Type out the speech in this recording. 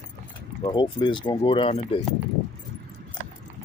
But hopefully it's going to go down today.